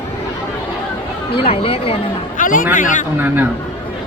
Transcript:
มีหลายเลขเลยนะ เอาเลขไหนอ่ะ ตรงนั้นน่ะ